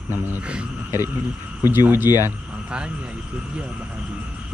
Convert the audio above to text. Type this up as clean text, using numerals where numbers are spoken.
Namanya itu. Hari ini uji-ujian. Makanya itu dia Bang Hadi.